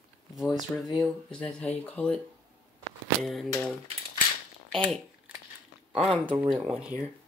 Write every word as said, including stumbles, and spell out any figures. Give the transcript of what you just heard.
Voice reveal, is that how you call it? And, uh, hey, I'm the real one here.